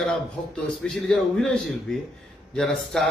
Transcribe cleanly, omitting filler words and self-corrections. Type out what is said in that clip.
যারা ভক্ত, স্পেশালি যারা অভিনয় শিল্পী, যারা স্টার।